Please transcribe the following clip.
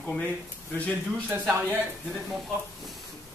On met le gel douche, la serviette, des vêtements propres.